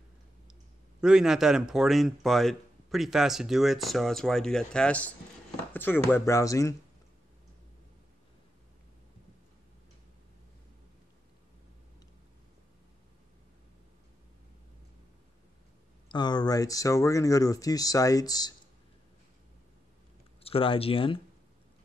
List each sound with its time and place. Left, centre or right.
1.0 s speech: centre
16.1 s speech: centre
20.4 s speech: left